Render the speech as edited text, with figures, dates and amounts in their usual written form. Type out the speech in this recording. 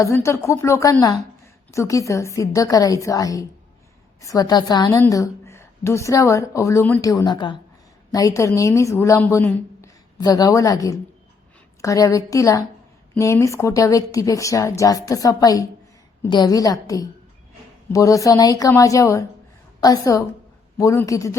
अजून तर खूप लोकांना चुकीचं सिद्ध करायचं आहे. स्वतःचा आनंद दुसऱ्यावर अवलंबून ठेवू नका, नाहीतर नेहमीच गुलाम बनून जगावं लागेल. खऱ्या व्यक्तीला नेहमीच खोट्या व्यक्तीपेक्षा जास्त सफाई द्यावी लागते. भरोसा नाही का माझ्यावर, असं बोलून किती.